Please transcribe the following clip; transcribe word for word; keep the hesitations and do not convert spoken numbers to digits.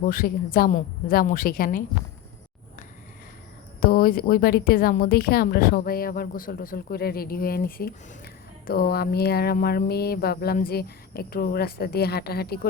সে যামু যামু সেখানে। তো ওই ওই বাড়িতে যামু দেখে আমরা সবাই আবার গোসল টোসল করে রেডি হয়ে নিছি। তো আমি আর আমার মেয়ে ভাবলাম যে একটু রাস্তা দিয়ে হাঁটাহাঁটি করে।